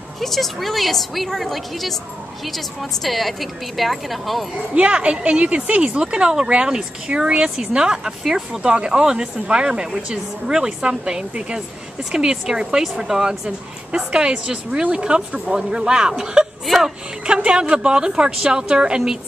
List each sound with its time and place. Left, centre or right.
0.2 s a woman's voice: centre
4.7 s speech: right
8.2 s a woman's voice: centre
8.6 s speech: centre
16.6 s a woman's voice: centre
17.3 s speech: centre